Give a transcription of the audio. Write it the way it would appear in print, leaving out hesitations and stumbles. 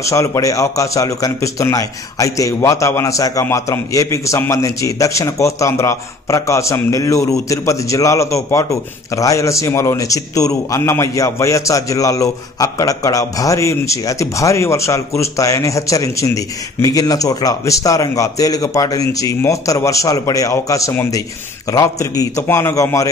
వర్షాలు పడే అవకాశాలు కనిపిస్తున్నాయి. అయితే వాతావరణ శాఖ మాత్రం ఏపీకి సంబంధించి దక్షిణ కోస్తాంధ్ర, ప్రకాశం, నెల్లూరు, తిరుపతి జిల్లాలతో పాటు రాయలసీమలోని చిత్తూరు, అన్నమయ్య, వైఎస్ఆర్ జిల్లాల్లో అక్కడక్కడ భారీ నుంచి అతి భారీ వర్షాలు కురుస్తాయని హెచ్చరించింది. మిగిలిన చోట్ల విస్తారంగా తేలికపాటి నుంచి మోస్తరు వర్షాలు పడే అవకాశం ఉంది. రాత్రికి తుఫానుగా మారే